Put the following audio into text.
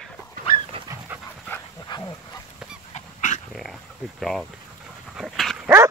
Yeah, good dog.